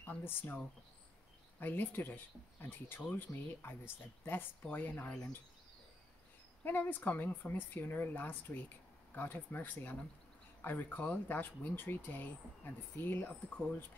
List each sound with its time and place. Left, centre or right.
0.0 s speech: left
1.6 s speech: left
6.6 s speech: left